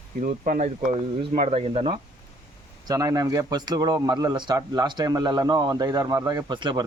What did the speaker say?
ಇದು ಉತ್ಪನ್ನ ಇದು ಯೂಸ್ ಮಾಡಿದಾಗಿಂದನೂ ಚೆನ್ನಾಗಿ ನಮಗೆ ಫಸಲುಗಳು ಮೊದಲೆಲ್ಲ ಲಾಸ್ಟ್ ಟೈಮಲ್ಲೆಲ್ಲನೂ ಒಂದು ಐದಾರು ಮರದಾಗೆ ಫಸಲೇ.